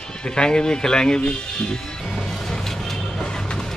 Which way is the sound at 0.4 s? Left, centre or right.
Left.